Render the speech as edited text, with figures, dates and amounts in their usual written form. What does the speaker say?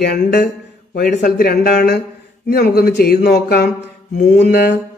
2, വൈയുടെ സ്ഥലത്ത് 2 ആണ്. ഇനി നമുക്കൊന്ന് ചെയ്ത് നോക്കാം. 3.